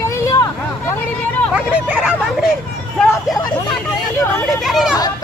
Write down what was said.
બંગડી પહેરો, બંગડી. જવાબ દેવાની તાકાત નથી, બંગડી પહેરી લો.